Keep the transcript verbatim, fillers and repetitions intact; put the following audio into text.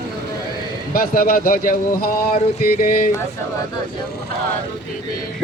Basava ಧ್ವಜವು ಹಾರುತ್ತಿದೆ.